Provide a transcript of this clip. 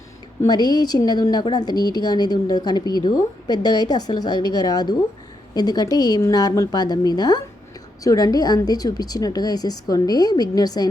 మరీ చిన్నది ఉన్నా కూడా అంత నీట్గా అనేది ఉండదు, కనిపించదు. పెద్దగా అయితే అసలు సరిగా రాదు, ఎందుకంటే ఈ నార్మల్ పాదం మీద చూడండి అంతే చూపించినట్టుగా వేసేసుకోండి. బిగినర్స్ అయినా.